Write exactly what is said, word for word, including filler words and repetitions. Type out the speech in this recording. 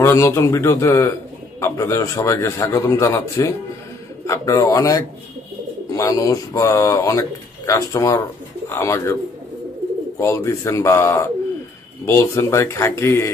আমরা নতুন ভিডিওতে আপনাদের সবাইকে স্বাগতম জানাচ্ছি। আপনারা অনেক মানুষ বা অনেক কাস্টমার আমাকে কল দিচ্ছেন বা বলছেন, ভাই খাকি।